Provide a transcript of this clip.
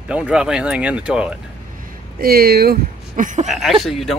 Don't drop anything in the toilet. Ew. Actually, you don't.